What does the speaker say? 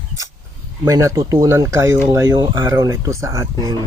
May natutunan kayo ngayong araw na ito sa ating